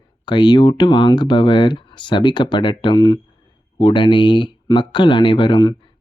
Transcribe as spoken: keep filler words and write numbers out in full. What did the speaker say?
கையூட்டு வாங்குபவர் சபிக்கப்படட்டும். உடனே மக்கள் அனைவரும்.